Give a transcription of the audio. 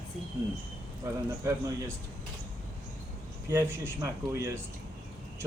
Ale na pewno jest, pierwszy smaku jest.